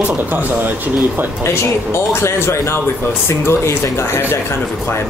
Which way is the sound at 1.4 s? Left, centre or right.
Left.